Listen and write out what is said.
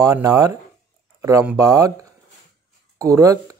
Naar, Rambagh, Coorg.